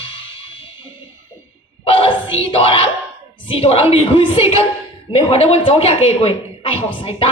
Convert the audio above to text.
无死大人，死大人离开世间，免烦恼阮查某囝嫁过，爱服侍。